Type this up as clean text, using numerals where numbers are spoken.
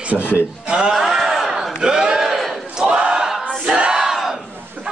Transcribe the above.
Ça fait 1, 2, 3, slam.